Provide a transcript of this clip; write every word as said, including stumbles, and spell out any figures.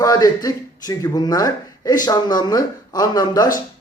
İfade ettik? Çünkü bunlar eş anlamlı, anlamdaş.